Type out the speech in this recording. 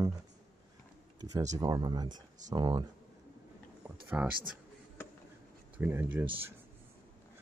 Defensive armament, so on. Quite fast. Twin engines.